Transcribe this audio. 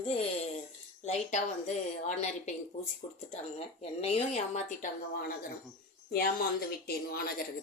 வந்து லைட்டாக வந்து ஆர்டினரி பெயிண்ட் பூசி கொடுத்துட்டாங்க. என்னையும் ஏமாற்றிட்டாங்க வானகரம். ஏமாந்து விட்டேன் வானகரத்துக்கு.